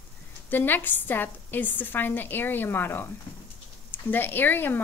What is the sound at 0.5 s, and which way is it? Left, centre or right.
A woman's voice, left.